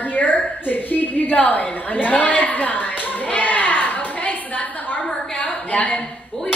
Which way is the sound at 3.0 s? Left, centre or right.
Left.